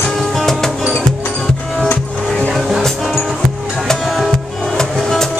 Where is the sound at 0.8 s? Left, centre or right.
Centre.